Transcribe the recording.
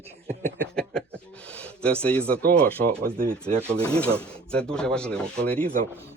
Це все із-за того, що ось дивіться, я коли різав, це дуже важливо. Коли різав,